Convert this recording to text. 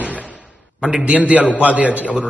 Pandit Deendayal உபாத்யாயஜி அவர்.